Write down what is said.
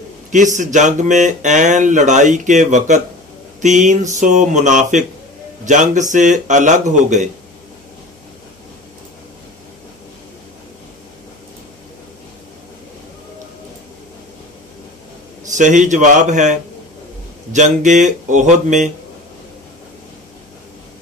किस जंग में ऐन लड़ाई के वक़्त 300 मुनाफिक जंग से अलग हो गए? सही जवाब है जंगे ओहद में।